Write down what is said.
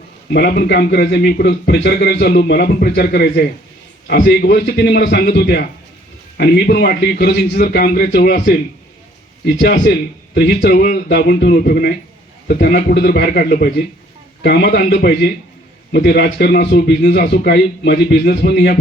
मला पण काम करायचं आहे, मी कुठं प्रचार करायला चाललो, मला पण प्रचार करायचा आहे, असं एक वर्ष त्यांनी मला सांगत होत्या. आणि मी पण वाटलं की खरंच यांची जर काम करायची चळवळ असेल, इच्छा असेल, तर ही चळवळ दाबून ठेवून उपयोग नाही, तर त्यांना कुठेतरी बाहेर काढलं पाहिजे, कामात आणलं पाहिजे. मग ते राजकारण असो, बिझनेस असो, काही माझी बिझनेस पण ह्या.